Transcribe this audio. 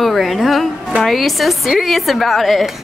Random. Why are you so serious about it?